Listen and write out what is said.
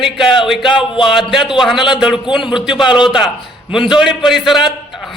एका अज्ञात वाहनाला धडकून मृत्यू पावला होता. मुंजवडी परिसरात.